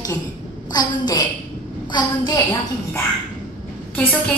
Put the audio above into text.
광운대역입니다. 계속해서.